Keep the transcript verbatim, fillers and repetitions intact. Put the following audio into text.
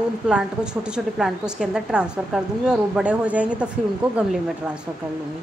उन प्लांट को, छोटे छोटे प्लांट को उसके अंदर ट्रांसफ़र कर दूँगी और वो बड़े हो जाएंगे तो फिर उनको गमले में ट्रांसफ़र कर लूँगी।